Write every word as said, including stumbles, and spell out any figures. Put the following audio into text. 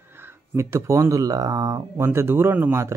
ಮಿತ್ತ್ ಪೋಂದುಲ್ಲ, ಒಂತೆ ದೂರ ಉಂಡು ಮಾತ್ರ.